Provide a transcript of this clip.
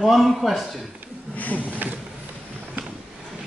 One question.